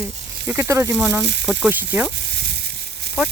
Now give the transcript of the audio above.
이렇게 떨어지면은 벚꽃이죠.